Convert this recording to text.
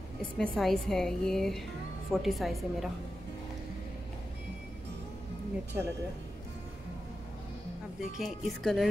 इसमें साइज़ है, ये 40 साइज़ है मेरा, ये अच्छा लग रहा है। अब देखें इस कलर।